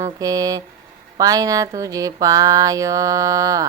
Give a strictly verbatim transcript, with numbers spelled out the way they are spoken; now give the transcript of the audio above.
मुखे पायना तुझे पाय.